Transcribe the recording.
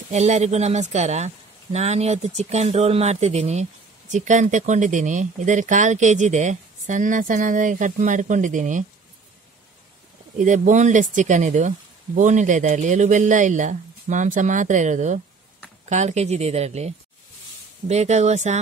ಎಲ್ಲರಿಗೂ ನಮಸ್ಕಾರ. ನಾನಿವತ್ತು ಚಿಕನ್ ರೋಲ್ ಮಾಡ್ತಿದ್ದೀನಿ. ಚಿಕನ್ ತಗೊಂಡಿದ್ದೀನಿ, ಇದರಲ್ಲಿ 1/4 kg ಇದೆ. ಸಣ್ಣ ಸಣ್ಣದಾಗಿ ಕಟ್ ಮಾಡಿಕೊಂಡಿದ್ದೀನಿ. ಇದು ಬೋನ್ಲೆಸ್ ಚಿಕನ್, ಇದು ಬೋನ್ ಇಲ್ಲ ಇದರಲ್ಲಿ, ಎಲುಬೆಲ್ಲ ಇಲ್ಲ, ಮಾಂಸ ಮಾತ್ರ ಇರೋದು. 1/4 kg ಇದೆ ಇದರಲ್ಲಿ. ಬೇಕಾಗುವ.